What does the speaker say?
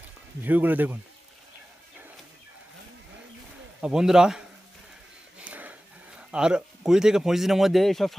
ভিউগুলো দেখুন। আর বন্ধুরা, আর 20 থেকে 25 দিনের মধ্যে এইসব।